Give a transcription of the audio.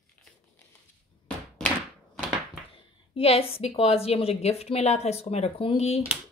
Yes, because ये मुझे gift मिला था, इसको मैं रखूँगी।